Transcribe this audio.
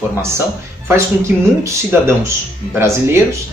Informação faz com que muitos cidadãos brasileiros